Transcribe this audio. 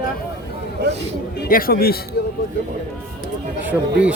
120। 120।